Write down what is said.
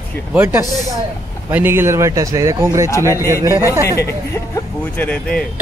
Virtus भाई Nikhil Virtus ले रहे, कॉन्ग्रेचुलेट कर रहे हैं। पूछ रहे थे।